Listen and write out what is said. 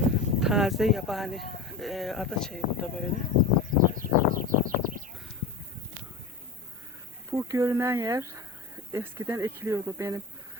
Taze yabani adaçayı bu da böyle. Bu görünen yer eskiden ekiliyordu benim.